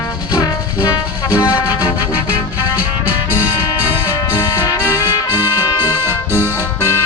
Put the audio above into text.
(no speech)